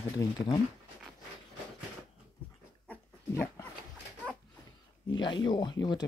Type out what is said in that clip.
Drinken dan. Ja. Ja joh, je wordt er.